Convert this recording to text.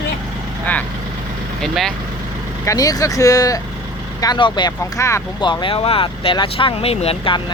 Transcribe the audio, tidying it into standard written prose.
เห็นไหม การนี้ก็คือ การออกแบบของคาดผมบอกแล้วว่าแต่ละช่างไม่เหมือนกันนะ